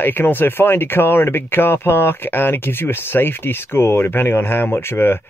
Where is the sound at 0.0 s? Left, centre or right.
Left.